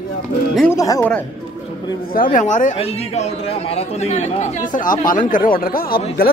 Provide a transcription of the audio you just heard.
नहीं, वो तो है, हो रहा है सर। अभी हमारे LG का ऑर्डर है, हमारा तो नहीं है ना। नहीं सर, आप पालन कर रहे हो ऑर्डर का, आप गलत।